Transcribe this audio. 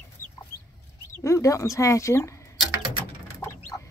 Ooh, that one's hatching.